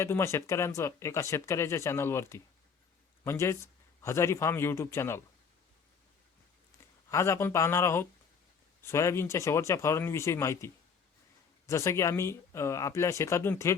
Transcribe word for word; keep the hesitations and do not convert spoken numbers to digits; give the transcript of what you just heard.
तुम्हा शेतकऱ्यांचं एका शेतकऱ्याच्या चॅनलवरती, म्हणजेच हजारी form YouTube channel. आज आपण पाहणार आहोत सोयाबीनच्या शेवटच्या फवारणीविषयी माहिती. जसं की आम्ही अ, आपल्या शेतातून थेट.